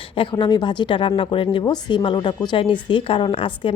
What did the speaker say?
এখন আমি ভাজিটা রান্না করে নিব। সিম আলুটা কুচাই নিছি, কারণ আজকে।